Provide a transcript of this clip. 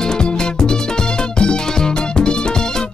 (no speech)